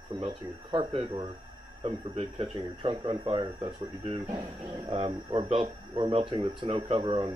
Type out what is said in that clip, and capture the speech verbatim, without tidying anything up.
from melting your carpet, or heaven forbid catching your trunk on fire if that's what you do, um, or, belt, or melting the tonneau cover on.